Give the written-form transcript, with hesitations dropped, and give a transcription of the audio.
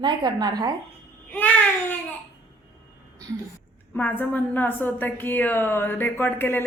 नाही करणार हाय. माझं म्हणणं असं होतं की रेकॉर्ड केलेले.